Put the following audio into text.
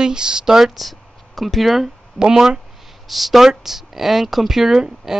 Start computer. One more. Start and computer.